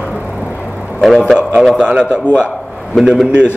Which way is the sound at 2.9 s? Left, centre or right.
Centre.